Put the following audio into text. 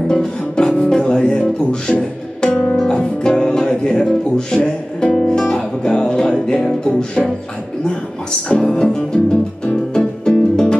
А в голове уже, а в голове уже, а в голове уже одна Москва.